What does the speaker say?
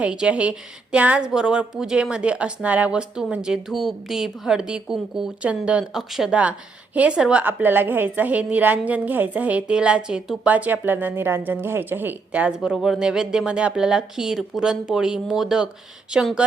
घ्यायची आहे. त्याचबरोबर पूजेमध्ये असणाऱ्या वस्तू म्हणजे धूप, दीप, हळदी, कुंकू, चंदन, अक्षदा हे सर्व आपल्याला घ्यायचं आहे. निरांजन घ्यायचं आहे, तेलाचे, तुपाचे आपल्याला निरांजन घ्यायचे आहे. त्याचबरोबर नैवेद्यमध्ये आपल्याला खीर, पुरणपोळी, मोदक, शंकर.